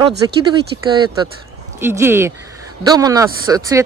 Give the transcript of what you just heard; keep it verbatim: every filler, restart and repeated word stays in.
Рот, закидывайте-ка этот идеи. Дом у нас цвет.